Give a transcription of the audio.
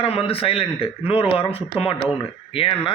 வாரம் வந்து சைலண்ட்டு, இன்னொரு வாரம் சுத்தமாக டவுனு. ஏன்னா